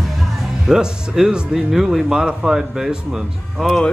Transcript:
This is the newly modified basement. Oh,